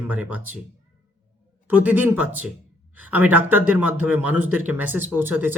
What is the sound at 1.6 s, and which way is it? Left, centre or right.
Speech, centre.